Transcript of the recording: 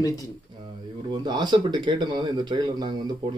இவர் வந்து ஆசைப்பட்டு கேட்டனால தான் இந்த ட்ரெய்லர் நாங்கள் வந்து போடலாம்.